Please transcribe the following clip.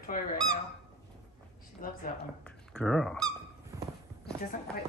Toy right now. She loves that one. Good girl. It doesn't quite.